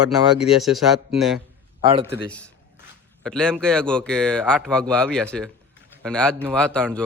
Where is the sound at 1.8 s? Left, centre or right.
Centre.